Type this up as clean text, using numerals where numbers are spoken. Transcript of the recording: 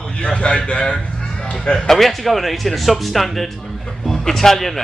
You came down. And we had to go and eat in a substandard Italian.